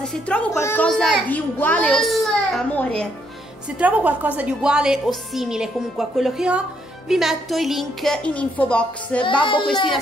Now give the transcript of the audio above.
Se trovo qualcosa di uguale o amore, se trovo qualcosa di uguale o simile comunque a quello che ho, vi metto i link in info box. Babbo, questi da